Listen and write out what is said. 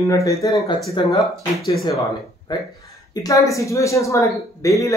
ఉన్నట్టయితే నేను ఖచ్చితంగా క్లిక్ చేసేవాడిని, రైట్? ఇట్లాంటి సిచ్యువేషన్స్ మనకి డైలీ.